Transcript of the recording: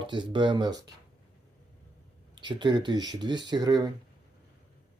Вартість БМС 4200 гривень.